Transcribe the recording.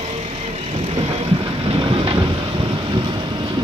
(no speech)